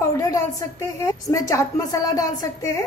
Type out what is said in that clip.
Powder डाल सकते हैं, इसमें चाट मसाला डाल सकते हैं।